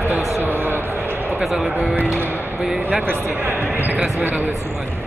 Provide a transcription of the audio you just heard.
Того, що показали бойові якості, якраз виграли цю матч.